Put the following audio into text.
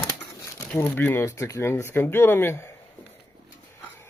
Турбіни ось такі, вони з кондьорами.